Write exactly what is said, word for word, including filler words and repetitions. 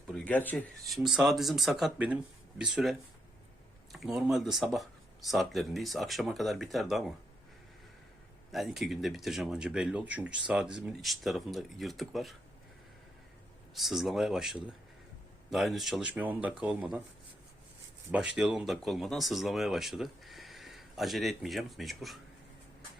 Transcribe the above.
Burayı. Gerçi şimdi sağ dizim sakat benim bir süre. Normalde sabah saatlerindeyiz. Akşama kadar biterdi ama ben iki günde bitireceğim anca belli oldu. Çünkü sağ dizimin iç tarafında yırtık var. Sızlamaya başladı. Daha henüz çalışmaya on dakika olmadan, başlayalı on dakika olmadan sızlamaya başladı. Acele etmeyeceğim mecbur.